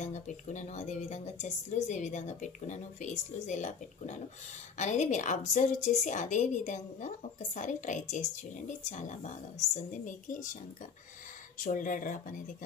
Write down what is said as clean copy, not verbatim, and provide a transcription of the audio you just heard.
విధంగా పెట్టుకున్నాను, అదేవిధంగా చెస్ట్ లూజ్ ఏ విధంగా పెట్టుకున్నాను, ఫేస్ లూజ్ ఎలా పెట్టుకున్నాను అనేది మీరు అబ్జర్వ్ చేసి అదే విధంగా ఒక్కసారి ట్రై చేసి చూడండి. చాలా బాగా వస్తుంది మీకు శంఖ షోల్డర్ డ్రాప్ అనేది.